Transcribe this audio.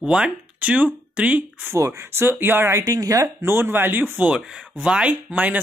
1, 2, 3, 4. So you are writing here known value 4. Y minus